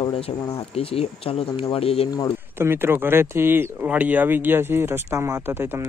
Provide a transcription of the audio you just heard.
આવડે છે પણ હાકી છીએ. ચાલો તમને વાડીએ જઈને મળું. તો મિત્રો, ઘરેથી વાડીએ આવી ગયા છીએ. રસ્તામાં હતા તે તમને.